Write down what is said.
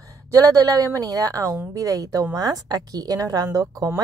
Yo les doy la bienvenida a un videito más aquí en Ahorrando con.